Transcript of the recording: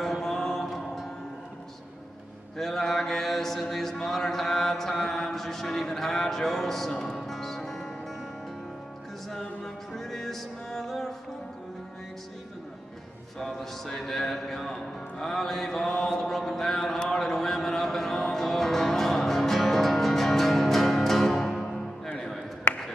Moms. Hell, I guess in these modern high times you should even hide your sons. 'Cause I'm the prettiest motherfucker that makes even a father say dad gone. I leave all the broken down hearted women up and on the run. Anyway, okay.